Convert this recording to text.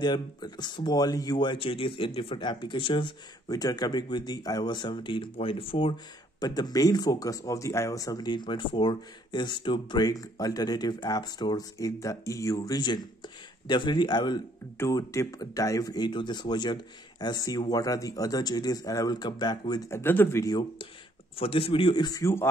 There are small UI changes in different applications which are coming with the iOS 17.4, but the main focus of the iOS 17.4 is to bring alternative app stores in the EU region. Definitely I will do deep dive into this version and see what are the other changes, and I will come back with another video. For this video, if you